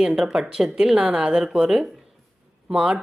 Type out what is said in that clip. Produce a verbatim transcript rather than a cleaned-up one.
என்ற பட்சத்தில் நான் அதற்கு ஒரு மாற்று.